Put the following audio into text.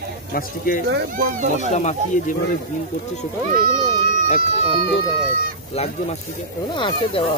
মাছটিকে মশলা মাখিয়ে যেভাবে গ্রিল করছে, সত্যি এক সুন্দর লাগছে মাছটিকে। আছে দেওয়া।